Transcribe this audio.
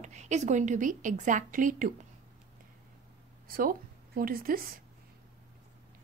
Is going to be exactly 2. So what is this?